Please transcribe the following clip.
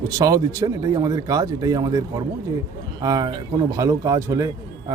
উৎসাহ দিচ্ছেন। এটাই আমাদের কাজ, এটাই আমাদের কর্ম যে কোনো ভালো কাজ হলে।